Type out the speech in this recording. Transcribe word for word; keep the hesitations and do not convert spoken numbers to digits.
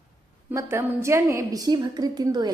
ಮತ್ತು ಮುಂಜಾನೆ ಬಿಸಿ ಭಕ್ರಿ ತಿಂದು.